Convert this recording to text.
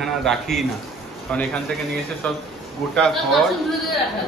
রাখি না, কারণ এখান থেকে নিয়ে এসে সব গোটা ঘর।